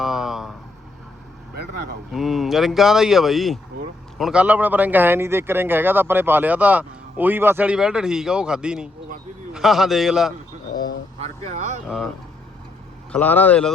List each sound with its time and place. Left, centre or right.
0.0 s vehicle: centre
2.1 s speech: centre
11.2 s speech: right
13.1 s speech: centre